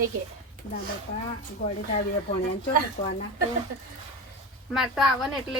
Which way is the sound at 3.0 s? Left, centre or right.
Left.